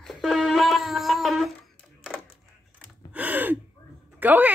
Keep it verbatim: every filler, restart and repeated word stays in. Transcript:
Go ahead.